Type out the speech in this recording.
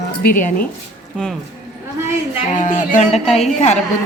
బిర్యానీ, దొండకాయ కారబూంది.